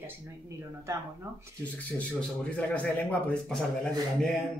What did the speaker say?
Casi ni lo notamos, ¿no? Si os aburrís de la clase de lengua, podéis pasar adelante también.